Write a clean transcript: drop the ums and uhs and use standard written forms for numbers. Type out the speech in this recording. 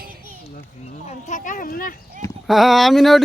হ্যাঁ, আমি না।